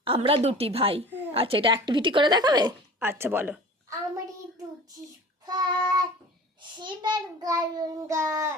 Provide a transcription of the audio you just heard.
আমরা দুটি ভাই। আচ্ছা, এটা অ্যাক্টিভিটি করে দেখাবে? আচ্ছা, বলো। আমারই দুটি ভাই শিবের গান গায়।